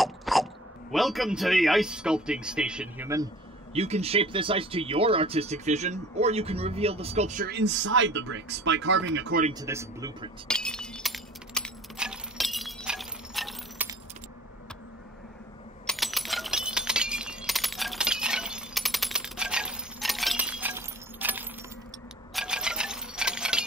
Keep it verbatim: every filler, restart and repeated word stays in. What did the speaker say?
Welcome to the ice sculpting station, human. You can shape this ice to your artistic vision, or you can reveal the sculpture inside the bricks by carving according to this blueprint.